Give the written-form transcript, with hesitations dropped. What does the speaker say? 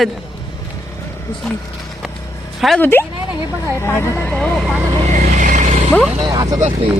हळद होती. नाही, हे बघा, हे पाण्याला हो, पानं. बघू. नाही, असंच असते.